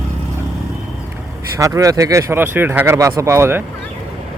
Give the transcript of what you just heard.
সাটুরিয়া থেকে সরাসরি ঢাকার বাসও পাওয়া যায়।